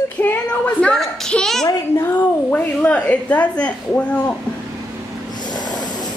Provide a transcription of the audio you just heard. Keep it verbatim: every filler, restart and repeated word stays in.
You can. No one's Not can't. Wait, no. Wait, look. It doesn't. Well.